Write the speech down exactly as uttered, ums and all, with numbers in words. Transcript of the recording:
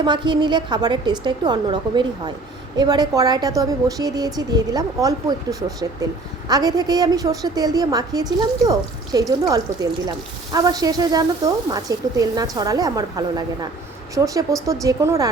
মাখিয়ে নিলে খাবারের টেস্টটা একটু অন্য রকমেরই হয়। এবারে কড়াইটা তো আমি বসিয়ে দিয়েছি, দিয়ে দিলাম অল্প একটু সর্ষের তেল। আগে থেকেই আমি সর্ষের তেল দিয়ে মাখিয়েছিলাম তো সেই জন্য অল্প তেল দিলাম। আবার শেষে জানো তো মাছে একটু তেল না ছড়ালে আমার ভালো লাগে না। সর্ষে পোস্ত যে কোনো।